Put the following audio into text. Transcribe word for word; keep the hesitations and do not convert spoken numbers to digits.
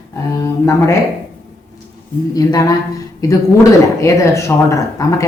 നമ്മുടെ ഉം, എന്താണ് ഇത് കൂടുതലാണ്. ഏത് ഷോൾഡർ നമുക്ക്.